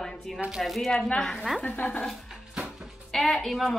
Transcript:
Valentina, tebi jedna. Hvala. E, imamo